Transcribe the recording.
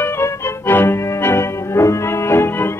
(no speech)